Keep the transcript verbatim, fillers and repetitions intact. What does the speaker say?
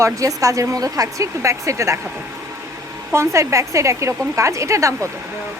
Gorgeous কাজের মধ্যে থাকছে। একটু ব্যাক সাইডে দেখাবো। Front side, back side একই রকম কাজ। এটার দাম কত?